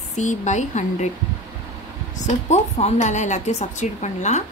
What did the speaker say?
C by 100. So இப்போது ஃபார்முலாவில் எல்லாத்தையும் சப்ஸ்டியூட் பண்ணலாம்.